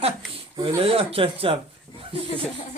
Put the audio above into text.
Öyle yok, ketçap.